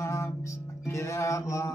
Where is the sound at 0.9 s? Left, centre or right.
Left.